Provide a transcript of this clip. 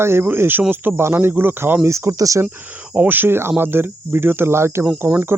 এই সমস্ত বানানিগুলো খাওয়া মিস করতেছেন, অবশ্যই আমাদের ভিডিওতে লাইক এবং কমেন্ট।